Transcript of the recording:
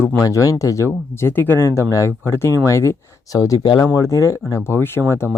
ગ્રુપમાં જોઈન થઈ જવું, જેથી કરીને તમને આવી ભરતીની માહિતી સૌથી પહેલાં મળતી રહે અને ભવિષ્યમાં તમારે.